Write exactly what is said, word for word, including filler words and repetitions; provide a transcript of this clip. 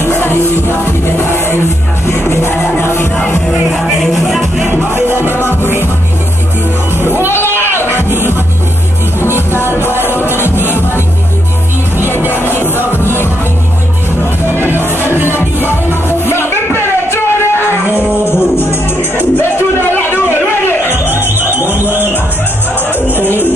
Hold on! Now, me play the tune. The tune I like the world, ready?